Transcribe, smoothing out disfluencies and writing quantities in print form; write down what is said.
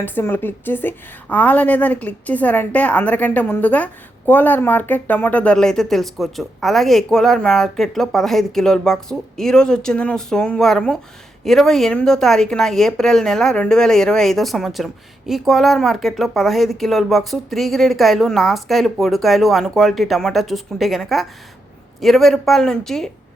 Symbol click చేసి all అనే దాన్ని క్లిక్ చేశారంటే అందరికంటే ముందుగా కోలార్ మార్కెట్ టమాటో ధరలు అయితే తెలుసుకోవచ్చు. అలాగే కోలార్ మార్కెట్లో 15 కిలోల బాక్సు ఈరోజు వచ్చిందను సోమవారము 28వ తారీఖున ఏప్రిల్ నెల 2025 సంవత్సరం. ఈ కోలార్ మార్కెట్లో 15 కిలోల బాక్సు 3 గ్రేడ్ కాయలు, నాసుకాయలు, పొడికాయలు, అన్క్వాలిటీ టమాటా చూసుకుంటే కనుక 20 రూపాయల నుంచి.